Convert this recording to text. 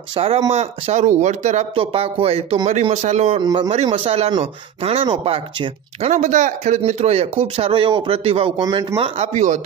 સારામાં સારું વળતર આપતો પાક હોય તો મરી મસાલાનો ધાણાનો પાક છે. ઘણા બધા ખેડૂત મિત્રોએ ખૂબ સારો એવો પ્રતિભાવ કોમેન્ટમાં આપ્યો હતો.